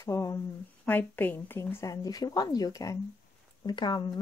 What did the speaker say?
my paintings, and if you want you can become